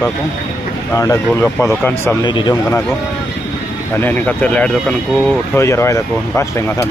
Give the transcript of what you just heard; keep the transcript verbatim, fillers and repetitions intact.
ᱚᱸᱰᱮ ᱜᱳᱞᱜᱟᱯᱯᱟ ᱫᱚᱠᱟᱱ ᱥᱟᱢᱱᱮ ᱡᱚᱡᱚᱢ ᱠᱟᱱᱟ ᱠᱚ। ᱟᱨ ᱱᱮ ᱱᱤᱝᱠᱟᱛᱮ ᱞᱟᱭᱤᱴ ᱫᱚᱠᱟᱱ ᱠᱚ ᱩᱴᱷᱟᱹᱣ ᱡᱟᱨᱣᱟᱭ ᱫᱟᱠᱚ ᱵᱟᱥ ᱴᱟᱭᱤᱢ।